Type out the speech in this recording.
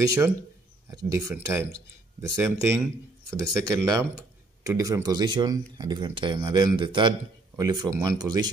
At different times. The same thing for the second lamp, two different positions at different time, and then the third only from one position.